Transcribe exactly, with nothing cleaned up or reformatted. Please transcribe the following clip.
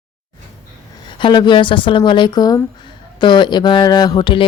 Hello viewers, আসসালামু আলাইকুম। তো এবার হোটেলে।